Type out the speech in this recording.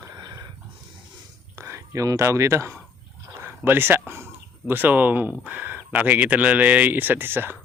Yung tawag dito, balisa. Gusto nakikita nila yung isa't isa.